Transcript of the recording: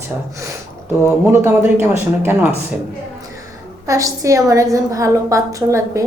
আচ্ছা, তো মূলত আমাদের ক্যামেরার সামনে কেন আসছেন? আসছি, আমার একজন ভালো পাত্র লাগবে।